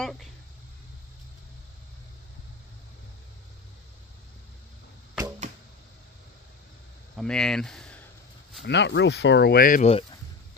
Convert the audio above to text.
I mean, I'm not real far away, but